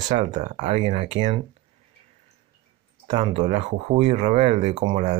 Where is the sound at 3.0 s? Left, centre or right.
Right.